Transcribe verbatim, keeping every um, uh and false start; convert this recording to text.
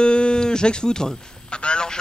Jacques Foutre. Ah bah alors.